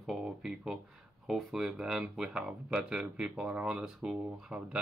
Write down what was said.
For people. Hopefully then we have better people around us who have done.